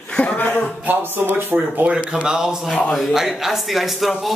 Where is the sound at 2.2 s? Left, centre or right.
Centre.